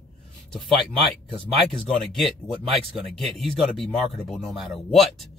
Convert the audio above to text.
to fight Mike, because Mike is going to get what Mike's going to get. He's going to be marketable no matter what.